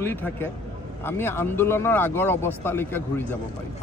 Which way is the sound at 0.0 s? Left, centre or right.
Centre.